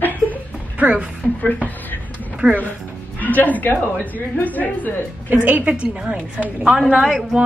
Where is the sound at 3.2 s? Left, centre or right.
Left.